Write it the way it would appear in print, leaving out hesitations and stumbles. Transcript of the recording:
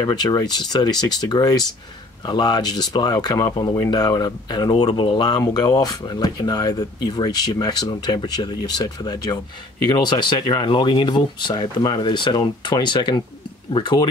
Temperature reaches 36 degrees, a large display will come up on the window and an audible alarm will go off and let you know that you've reached your maximum temperature that you've set for that job. You can also set your own logging interval. So at the moment they're set on 20-second recording.